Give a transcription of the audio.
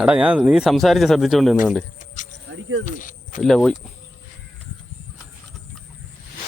എടാ, ഞാൻ നീ സംസാരിച്ച് ശ്രദ്ധിച്ചോണ്ട് നിന്നുകൊണ്ട്. ഇല്ല, പോയി.